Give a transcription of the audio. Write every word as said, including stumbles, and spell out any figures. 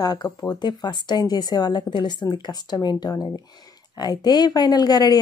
కాకపోతే first time చేసే వాళ్ళకు తెలుస్తుంది కష్టం ఏంటో అనేది. అయితే ఫైనల్గా రెడీ.